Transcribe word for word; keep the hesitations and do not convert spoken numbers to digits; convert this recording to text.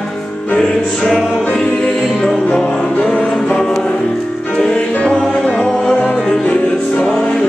It shall be no longer mine. Take my heart, it is thine.